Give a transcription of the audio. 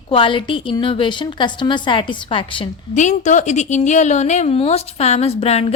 Quality, innovation, customer satisfaction. దీంతో ఇది ఇండియాలోనే most famous brand గా.